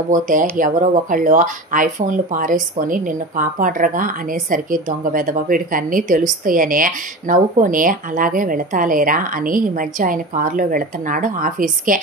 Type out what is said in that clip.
పోతే ఎవరో ఒకళ్ళు ఐఫోన్లు పారేసుకొని నిన్ను కాపాడరుగా అనేసరికి దొంగ వెధవ వీడికి అన్నీ తెలుస్తాయనే నవ్వుకొని అలాగే వెళతాలేరా అని ఈ మధ్య ఆయన కారులో వెళుతున్నాడు ఆఫీస్కే.